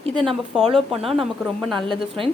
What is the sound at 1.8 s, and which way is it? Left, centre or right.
Speech, centre.